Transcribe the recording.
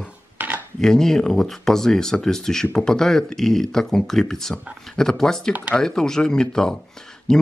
И они вот в пазы соответствующие попадают, и так он крепится. Это пластик, а это уже металл.